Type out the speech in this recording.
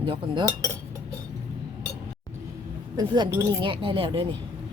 เดี๋ยวก่อนเด้อ เพื่อนๆ ดูนี่แงะได้แล้วเด้อนี่